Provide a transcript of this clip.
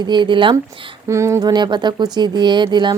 দিয়ে দিলাম, ধনিয়া পাতা কুচি দিয়ে দিলাম।